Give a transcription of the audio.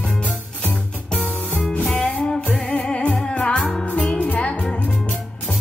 Heaven, I'm in heaven.